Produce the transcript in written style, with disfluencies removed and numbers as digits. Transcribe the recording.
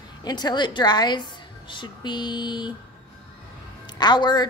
Until it dries. Should be hour or